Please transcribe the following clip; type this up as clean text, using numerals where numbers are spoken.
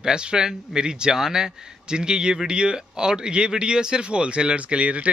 Best friend, मेरी जान है, जिनकी ये वीडियो, और ये वीडियो है सिर्फ होलसेलर्स के लिए।